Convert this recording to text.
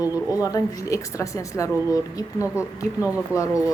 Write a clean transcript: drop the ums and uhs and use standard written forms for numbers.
Olur. Onlardan güclü ekstrasenslər olur, hipnoloqlar olur.